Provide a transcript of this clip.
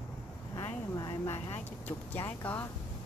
Hái mai mai hái cho chục trái có.